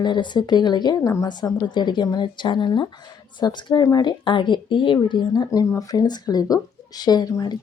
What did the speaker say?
ರೆಸಿಪಿಗಳಿಗೆ ನಮ್ಮ ಸಮೃದ್ಧಿ ಅಡುಗೆ ಮನೆ ಚಾನಲ್ನ ಸಬ್ಸ್ಕ್ರೈಬ್ ಮಾಡಿ, ಹಾಗೆ ಈ ವಿಡಿಯೋನ ನಿಮ್ಮ ಫ್ರೆಂಡ್ಸ್ಗಳಿಗೂ ಶೇರ್ ಮಾಡಿ.